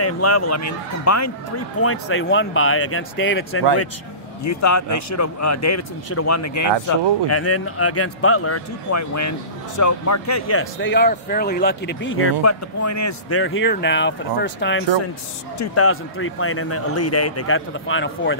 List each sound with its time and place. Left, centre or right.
0.0 s a man's voice: left